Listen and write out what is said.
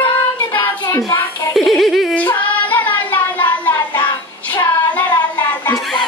Round about and back again. Tra la la la la la la. Tra la la la la la.